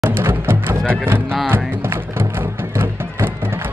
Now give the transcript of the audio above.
2nd and 9.